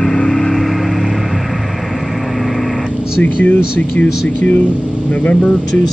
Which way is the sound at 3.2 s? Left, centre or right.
Left.